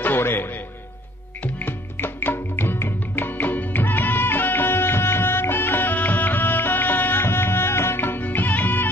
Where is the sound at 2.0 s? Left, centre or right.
Left.